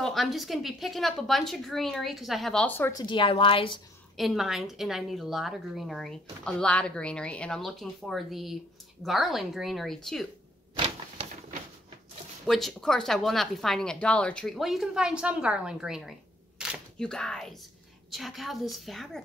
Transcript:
So I'm just going to be picking up a bunch of greenery because I have all sorts of DIYs in mind, and I need a lot of greenery, a lot of greenery, and I'm looking for the garland greenery too, which of course I will not be finding at Dollar Tree. Well, you can find some garland greenery. You guys, check out this fabric.